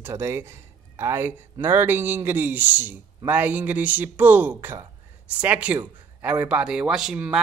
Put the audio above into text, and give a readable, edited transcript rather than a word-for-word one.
Today I learning English, my English book. Thank you, everybody watching my.